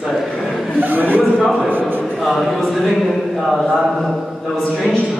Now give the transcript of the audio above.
Sorry. When he was prophet, he was living in a land that was strange to